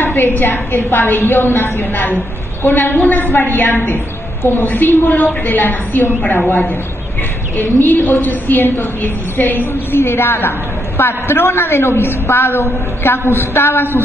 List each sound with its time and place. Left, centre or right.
0.0 s a woman's voice: left
7.5 s a woman's voice: left
9.9 s a woman's voice: left